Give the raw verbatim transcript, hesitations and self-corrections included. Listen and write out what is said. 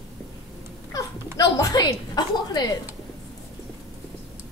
Oh, no, mine! I want it!